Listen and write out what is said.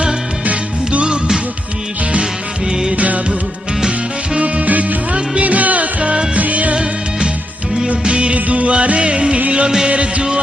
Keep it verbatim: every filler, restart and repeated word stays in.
দুঃখ কি সুখ পেয়ে যাব, সুখ কি থাকবে না কাছে আর? নিয়তির দুয়ারে মিলনের জোয়ার।